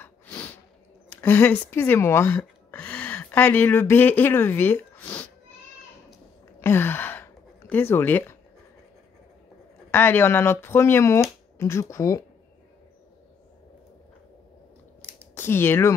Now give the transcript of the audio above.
Excusez-moi. Allez, le B et le V. Désolé. Allez, on a notre premier mot, du coup, qui est le